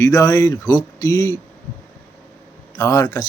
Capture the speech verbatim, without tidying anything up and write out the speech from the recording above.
হৃদয়ের ভক্তি তার কাছে।